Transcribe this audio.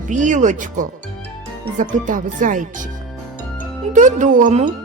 Білочко? Запитав зайчик. Додому.